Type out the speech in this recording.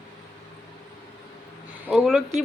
ওগুলো কি?